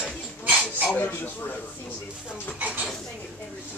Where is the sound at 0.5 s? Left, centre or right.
Centre.